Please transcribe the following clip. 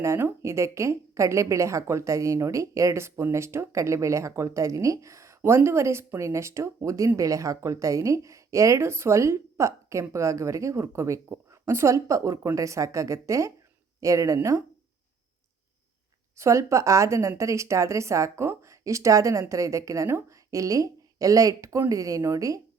ನಾನು ಇದಕ್ಕೆ ಕಡಲೆಬೇಳೆ ಹಾಕ್ಕೊಳ್ತಾ ಇದ್ದೀನಿ ನೋಡಿ. 2 ಸ್ಪೂನ್ನಷ್ಟು ಕಡಲೆಬೇಳೆ ಹಾಕ್ಕೊಳ್ತಾ ಇದ್ದೀನಿ. 1.5 ಸ್ಪೂನಿನಷ್ಟು ಉದ್ದಿನಬೇಳೆ ಹಾಕ್ಕೊಳ್ತಾ ಇದ್ದೀನಿ. ಎರಡು ಸ್ವಲ್ಪ ಕೆಂಪಗಾಗೋವರೆಗೆ ಹುರ್ಕೋಬೇಕು. ಒಂದು ಸ್ವಲ್ಪ ಹುರ್ಕೊಂಡ್ರೆ ಸಾಕಾಗತ್ತೆ. ಎರಡನ್ನು ಸ್ವಲ್ಪ ಆದ ನಂತರ ಇಷ್ಟಾದರೆ ಸಾಕು. ಇಷ್ಟಾದ ನಂತರ ಇದಕ್ಕೆ ನಾನು ಇಲ್ಲಿ ಎಲ್ಲ ಇಟ್ಕೊಂಡಿದ್ದೀನಿ ನೋಡಿ.